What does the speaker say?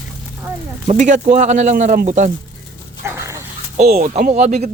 Ano? Mabigat, kuha ka na lang ng rambutan. Oh, tamo kabigat.